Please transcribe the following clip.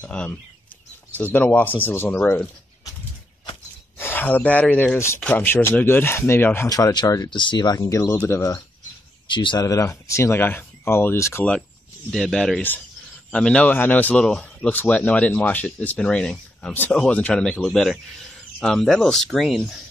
So it's been a while since it was on the road. The battery there is, I'm sure, is no good. Maybe I'll try to charge it to see if I can get a little bit of a juice out of it. It seems like all I'll do is collect dead batteries. I mean, no, I know it's a little, looks wet. No, I didn't wash it. It's been raining. So I wasn't trying to make it look better. That little screen.